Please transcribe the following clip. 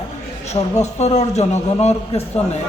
সর্বস্তরের জনগণের কেস্তনে।